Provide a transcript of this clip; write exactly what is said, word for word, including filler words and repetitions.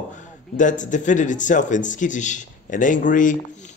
that defended itself and skittish and angry.